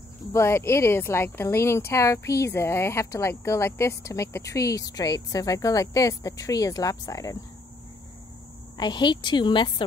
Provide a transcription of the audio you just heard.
But it is like the Leaning Tower of Pisa. I have to like go like this to make the tree straight. So if I go like this, the tree is lopsided. I hate to mess